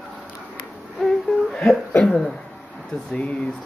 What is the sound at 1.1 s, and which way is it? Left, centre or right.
Hoot, centre.